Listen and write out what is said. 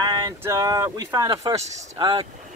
And we found our first